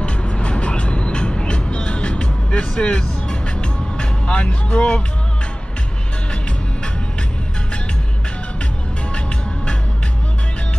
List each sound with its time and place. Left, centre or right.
0.0 s music: left